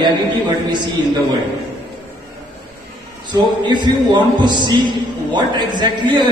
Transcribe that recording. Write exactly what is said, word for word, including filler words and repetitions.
Reality what we see in the world. So if you want to see what exactly a